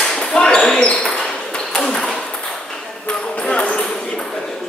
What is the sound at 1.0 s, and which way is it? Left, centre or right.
Ping, centre.